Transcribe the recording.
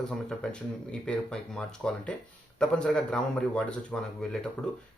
సంబంధించిన పెన్షన్ మీ పేరు పైకి మార్చుకోవాలంటే తప్పనిసరిగా గ్రామం మరియు వార్డు సచివాలయానికి వెళ్ళేటప్పుడు.